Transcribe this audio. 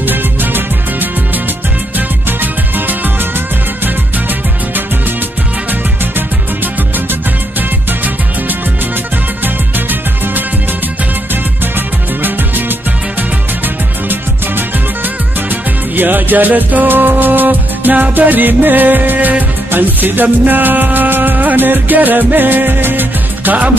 Yaa jaalatoo naa barimee ansi dhabnaan ergaramee.